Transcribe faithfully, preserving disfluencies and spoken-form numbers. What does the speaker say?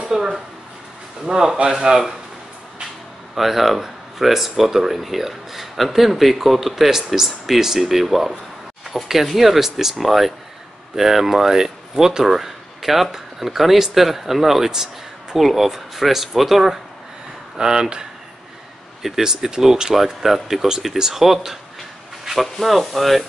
Water. Now I have I have fresh water in here, and then we go to test this P C V valve. Okay, and here is this my, uh, my water cap and canister, and now it's full of fresh water, and it is it looks like that because it is hot. But now I